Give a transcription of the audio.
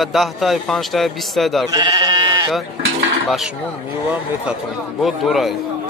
10 тай, 5 тай, 20 тай дар кор мешавад, ака ба шумо мева метатон. Бо дорай.